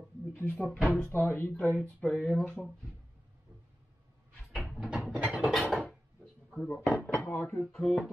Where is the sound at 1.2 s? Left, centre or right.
Left.